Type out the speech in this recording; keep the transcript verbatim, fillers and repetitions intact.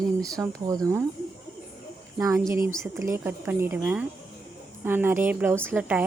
நிமிஷம் போதும். நான் அஞ்சு நிமிஷத்துலேயே கட் பண்ணிவிடுவேன். நான் நிறைய ப்ளவுஸில் டய.